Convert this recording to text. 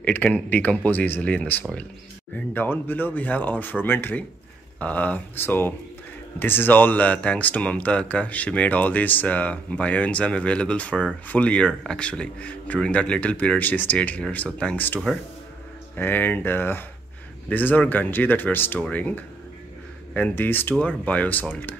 It can decompose easily in the soil. And down below we have our fermentary. So this is all thanks to Mamta Akka. She made all these bioenzyme available for full year actually. During that little period she stayed here, so thanks to her. And this is our ganji that we are storing. And these two are biosalt.